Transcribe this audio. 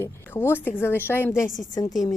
Хвостик залишаємо 10 см.